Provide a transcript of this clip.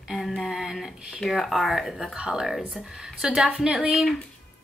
And then here are the colors. So definitely